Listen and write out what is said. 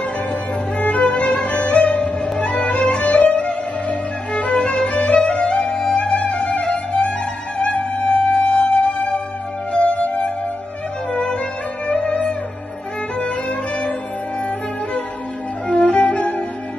(no speech)